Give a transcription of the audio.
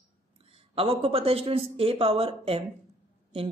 अब आपको पता है students a power m।